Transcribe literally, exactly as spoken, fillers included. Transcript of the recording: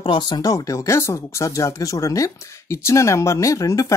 Process అంటే ఒకటే. Okay, so ఒకసారి జాగ్రత్తగా చూడండి. ఇచ్చిన నెంబర్ని రెండు.